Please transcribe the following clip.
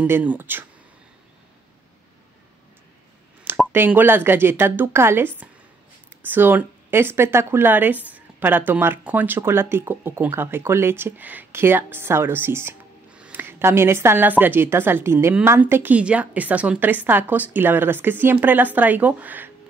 Mucho. Tengo las galletas Ducales, son espectaculares para tomar con chocolatico o con café con leche, queda sabrosísimo. También están las galletas Saltín de mantequilla, estas son 3 tacos y la verdad es que siempre las traigo.